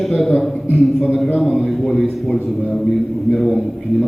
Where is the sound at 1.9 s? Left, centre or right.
Centre.